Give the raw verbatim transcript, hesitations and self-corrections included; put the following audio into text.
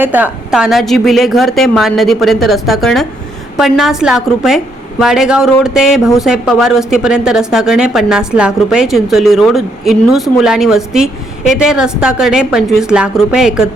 ता- तानाजी बिले घर ते मान नदीपर्यंत रस्ता करणं पन्नास लाख रुपये. वाडेगाव रोड ते भाऊसाहेब पवार वस्तीपर्यंत रस्ता करणे पन्नास लाख रुपये. चिंचोली रोड इन्नूस मुलानी वस्ती येथे रस्ता करणे पंचवीस लाख रुपये. एक.